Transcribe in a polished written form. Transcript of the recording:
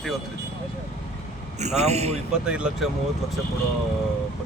ನಾವು 25 ಲಕ್ಷ, 30 ಲಕ್ಷ ಕೊಡೋ.